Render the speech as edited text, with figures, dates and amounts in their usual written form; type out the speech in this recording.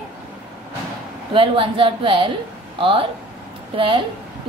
12 ones are 12 और 12।